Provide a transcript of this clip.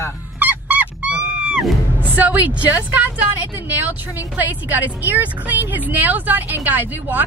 So we just got done at the nail trimming place. He got his ears clean, his nails done, and guys, we walked